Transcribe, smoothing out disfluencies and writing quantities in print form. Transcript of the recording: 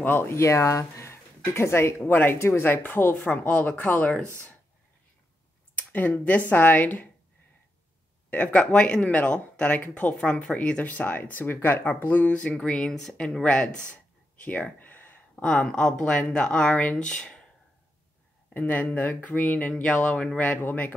Well, yeah, because what I do is I pull from all the colors. And this side, I've got white in the middle that I can pull from for either side. So we've got our blues and greens and reds here. I'll blend the orange, and then the green and yellow and red will make a